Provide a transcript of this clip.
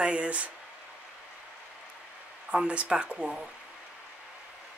Layers on this back wall.